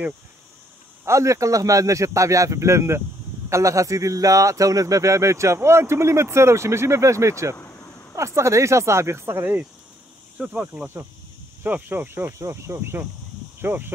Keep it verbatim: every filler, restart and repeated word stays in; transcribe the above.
اللي قال لك ما عندناش الطبيعة في بلادنا، قال لك اسيدي لا تاونات ما فيها ما يتشاف، وأنتم اللي ما تساراوش، ماشي ما فيهاش ما يتشاف. خصك تعيش اصاحبي، خصك تعيش. شوف تبارك الله، شوف شوف شوف شوف شوف شوف شوف شوف.